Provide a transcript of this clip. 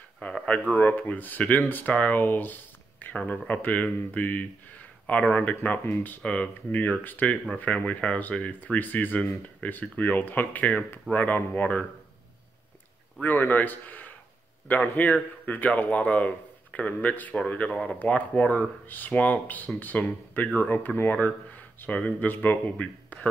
I grew up with sit-in styles, kind of up in the Adirondack Mountains of New York State. My family has a three-season, basically old hunt camp right on water. Really nice. Down here, we've got a lot of kind of mixed water. We've got a lot of black water, swamps, and some bigger open water. So I think this boat will be